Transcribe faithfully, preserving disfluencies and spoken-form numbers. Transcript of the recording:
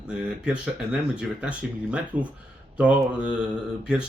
Pierwsze N M dziewiętnaście milimetrów to pierwsze.